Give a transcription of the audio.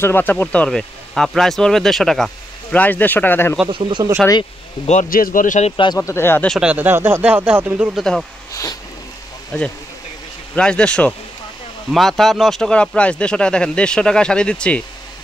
বাচ্চা পড়তে পারবে। আর প্রাইস পড়বে 150 টাকা, প্রাইস 150 টাকা। দেখেন কত সুন্দর সুন্দর sari, gorgeous gorgeous sari, price মাত্র 150 টাকা। দেখো দেখো দেখো দেখো, তুমি দূর দেখো, এই যে প্রাইস 150, মাথা নষ্ট করা প্রাইস 150 টাকা। দেখেন 150 টাকা শাড়ি দিচ্ছি।